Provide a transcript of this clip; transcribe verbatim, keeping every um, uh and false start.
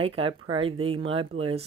Take, I pray thee, my blessing.